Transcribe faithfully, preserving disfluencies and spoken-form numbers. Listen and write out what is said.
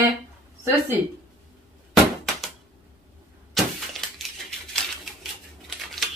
Ceci.